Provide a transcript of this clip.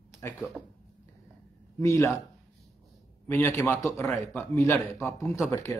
Ecco, Mila veniva chiamato Repa, Milarepa, appunto perché